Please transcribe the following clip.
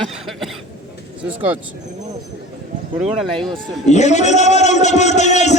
చూసుకోవచ్చు. ఇప్పుడు కూడా లైవ్ వస్తుంది. 8వ రౌండ్ పూర్తి.